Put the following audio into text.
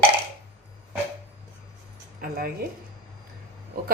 అలాగే ఒక